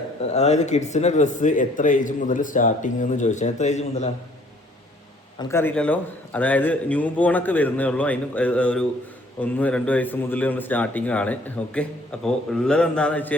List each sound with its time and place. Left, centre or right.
0.3 s a man's voice: left
5.4 s a man's voice: centre